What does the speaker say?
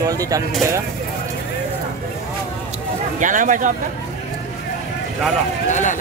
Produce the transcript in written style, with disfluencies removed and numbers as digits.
बोलती 40 रुपये का। क्या नाम है भाई साहब आपका? लाला। लाला।